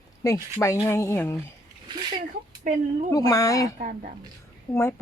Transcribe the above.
นี่ใบไงเอียง มันเป็นเขาเป็นลูก ลูกไม้ ป่าก้านดำ ลูกไม้